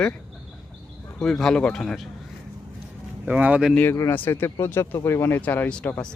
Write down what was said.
খুবই ভালো গঠনের এবং আমাদের নিউ এগ্রো নার্সারিতে পর্যাপ্ত পরিমাণে চারার স্টক আছে।